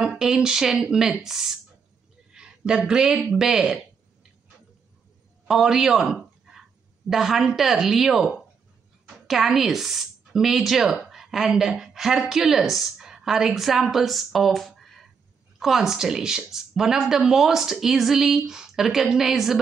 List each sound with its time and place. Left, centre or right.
0.0 s speech: centre
2.3 s a sound: centre
2.9 s speech: centre
5.5 s a woman's voice: centre